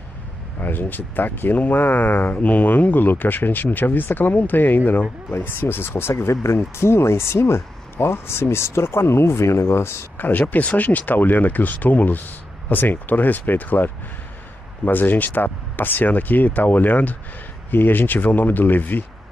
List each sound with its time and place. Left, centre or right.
0.6 s speech: left
2.3 s speech: left
5.3 s speech: left
10.1 s speech: left
17.6 s speech: left